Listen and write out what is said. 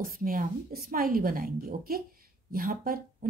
उसमें हम स्माइली बनाएंगे। ओके, यहाँ पर।